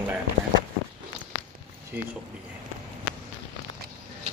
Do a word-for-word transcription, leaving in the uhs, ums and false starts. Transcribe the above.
แรมนะ ชื่อโชคดี